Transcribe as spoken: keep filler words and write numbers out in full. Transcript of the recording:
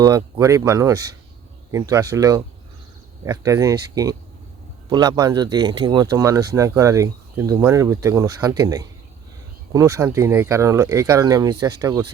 গরিব মানুষ, কিন্তু আসলেও একটা জিনিস কি, পোলাপান যদি ঠিকমতো মানুষ না করারই কিন্তু মনের ভিতরে কোনো শান্তি নেই, কোনো শান্তি নেই। কারণ হলো এই কারণে আমি চেষ্টা করছি।